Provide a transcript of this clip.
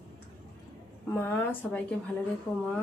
মা সবাইকে ভালো রেখো মা।